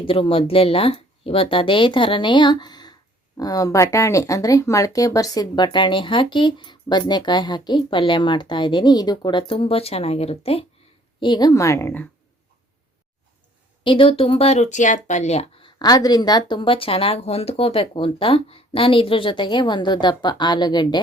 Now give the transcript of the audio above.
ಇದ್ರು ಮೊದಲೆಲ್ಲ. ಇವತ್ತು ಅದೇ ಥರನೇ ಬಟಾಣಿ, ಅಂದರೆ ಮೊಳಕೆ ಬರ್ಸಿದ ಬಟಾಣಿ ಹಾಕಿ ಬದನೆಕಾಯಿ ಹಾಕಿ ಪಲ್ಯ ಮಾಡ್ತಾಯಿದ್ದೀನಿ. ಇದು ಕೂಡ ತುಂಬ ಚೆನ್ನಾಗಿರುತ್ತೆ. ಈಗ ಮಾಡೋಣ. ಇದು ತುಂಬ ರುಚಿಯಾದ ಪಲ್ಯ, ಆದ್ದರಿಂದ ತುಂಬ ಚೆನ್ನಾಗಿ ಹೊಂದ್ಕೋಬೇಕು ಅಂತ ನಾನು ಇದ್ರ ಜೊತೆಗೆ ಒಂದು ದಪ್ಪ ಆಲೂಗೆಡ್ಡೆ.